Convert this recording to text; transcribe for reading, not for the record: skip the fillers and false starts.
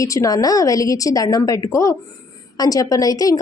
నాన్న, వెలిగించి దండం పెట్టుకో అని చెప్పనైతే ఇంకా.